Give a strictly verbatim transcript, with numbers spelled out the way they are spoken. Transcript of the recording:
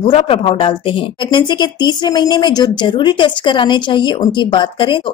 बुरा प्रभाव डालते हैं। प्रेगनेंसी के तीसरे महीने में जो जरूरी टेस्ट कराने चाहिए उनकी बात करें तो।